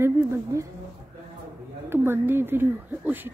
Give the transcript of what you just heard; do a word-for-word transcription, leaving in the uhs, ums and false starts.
भी बंदे तो बंदे इधर ही हो। Oh shit.